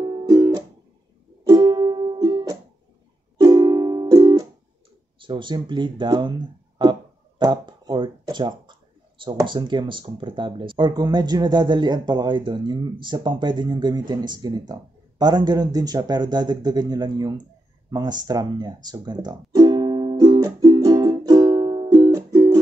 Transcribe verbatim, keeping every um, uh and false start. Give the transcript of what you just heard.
So simply down, up, tap, or chuck. So kung saan kayo mas komportable. Or kung medyo nadadalian pala kayo doon, yung isa pang pwede nyong gamitin is ganito. Parang ganun din siya pero dadagdagan nyo lang yung mga strum niya. So ganito.